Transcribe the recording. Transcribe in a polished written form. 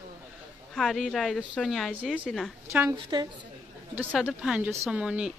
Ҳарирай, дӯстони азиз, ина чанд гуфте? 250 сомонӣ.